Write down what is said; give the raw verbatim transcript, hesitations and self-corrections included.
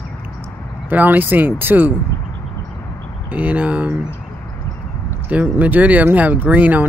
But I only seen two. And um, the majority of them have green on.